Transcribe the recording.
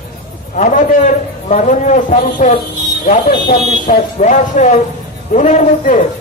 আমাদের মাননীয় সাংসদ রাধেশ্যাম বিশ্বাস মহাশয়, ওনার মধ্যে।